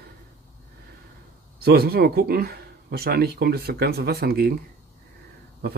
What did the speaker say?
So, jetzt müssen wir mal gucken. Wahrscheinlich kommt jetzt das ganze Wasser entgegen. Was